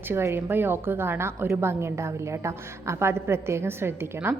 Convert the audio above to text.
കഴിയുമ്പോൾ യോക്ക് കാണാൻ ഒരു ഭംഗി ഉണ്ടാവില്ല കേട്ടോ. അപ്പോൾ അത് പ്രത്യേകം ശ്രദ്ധിക്കണം.